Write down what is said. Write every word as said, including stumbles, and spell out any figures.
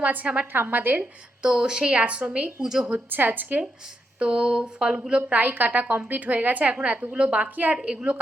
আছে আমার ঠাম্মাদের, তো সেই আশ্রমেই পুজো হচ্ছে আজকে। তো ফলগুলো প্রায় কাটা কমপ্লিট হয়ে গেছে, এখন এতগুলো বাকি, আর এগুলো।